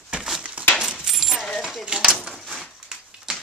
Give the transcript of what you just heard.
All right, that's good now.